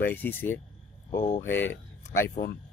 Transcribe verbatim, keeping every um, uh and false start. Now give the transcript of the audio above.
Devices है वो है आईफोन।